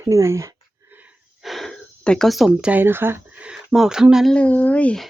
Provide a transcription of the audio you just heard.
เหนื่อย แต่ก็สมใจนะคะ หมอกทั้งนั้นเลย